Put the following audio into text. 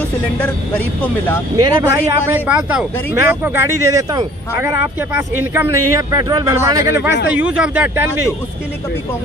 Cylinder गरीब को मिला। मेरे भाई आप एक बात बताओ, मैं आपको गाड़ी दे देता हूँ, अगर आपके पास इनकम नहीं है पेट्रोल भरवाने के लिए, what's the use of that, tell me. उसके लिए कभी।